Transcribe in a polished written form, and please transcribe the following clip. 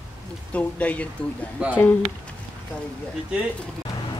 ទូចដីយើងទូចដែរ ចា តែ ជីជី។